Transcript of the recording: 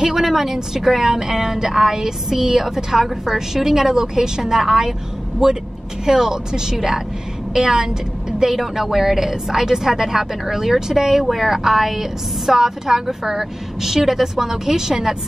I hate when I'm on Instagram and I see a photographer shooting at a location that I would kill to shoot at, and they don't know where it is. I just had that happen earlier today where I saw a photographer shoot at this one location that's